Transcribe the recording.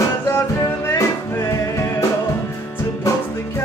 How do they fail to post the